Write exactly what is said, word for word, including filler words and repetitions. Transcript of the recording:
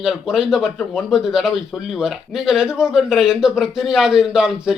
நீங்கள் குறைந்தபட்சம் ஒன்பது தடவை சொல்லி வர நீங்கள் எதிர்கொள்கின்ற எந்த பிரச்சனையாக இருந்தாலும் சரி.